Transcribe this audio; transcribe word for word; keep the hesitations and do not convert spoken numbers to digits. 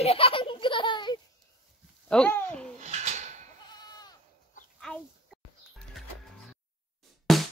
Oh. I.